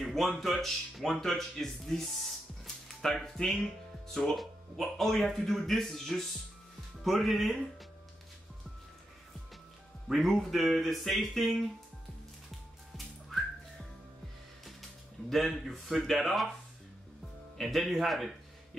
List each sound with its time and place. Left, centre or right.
0.0 s a sound: centre
0.4 s speech: centre
3.4 s speech: left
4.1 s speech: centre
10.1 s speech: centre
14.6 s speech: centre
17.6 s speech: centre